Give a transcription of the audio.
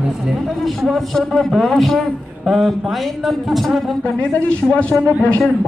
নেতাজি সুভাষচন্দ্র বোসের মায়ের নাম কি ছিল বলতো? নেতাজি সুভাষচন্দ্র বোসের।